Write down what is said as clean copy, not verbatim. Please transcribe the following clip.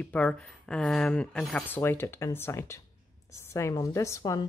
Encapsulated inside. Same on this one.